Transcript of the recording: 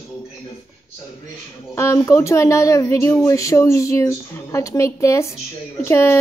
Go to another video where it shows you how to make this, because.